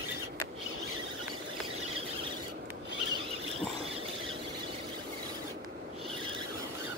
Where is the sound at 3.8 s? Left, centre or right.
Right.